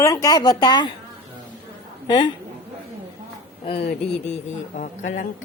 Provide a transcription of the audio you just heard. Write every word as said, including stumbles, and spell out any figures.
ำลังกายบ่ตา ฮะ เออ ดีดีดีออกกำลัง